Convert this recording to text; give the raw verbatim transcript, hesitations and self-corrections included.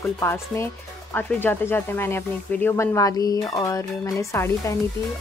पास में। और फिर जाते जाते मैंने अपनी एक वीडियो बनवा ली और मैंने साड़ी पहनी थी।